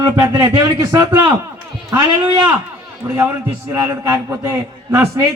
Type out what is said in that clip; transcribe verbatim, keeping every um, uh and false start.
పెద్దలే. దేవునికి స్తోత్రం, హల్లెలూయా. ఇప్పుడు ఎవరిని తీసుకురాలేదు, కాకపోతే నా స్నేహితులు.